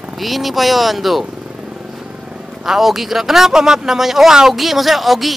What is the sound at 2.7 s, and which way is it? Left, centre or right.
Speech, centre.